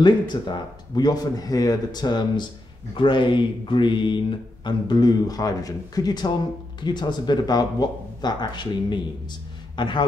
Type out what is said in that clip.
Linked to that, we often hear the terms grey, green and blue hydrogen. Could you tell us a bit about what that actually means and how